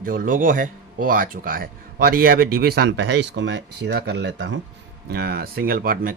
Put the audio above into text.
जो लोगो है वो आ चुका है। और ये अभी डिवीज़न पे है, इसको मैं सीधा कर लेता हूँ, सिंगल पार्ट में।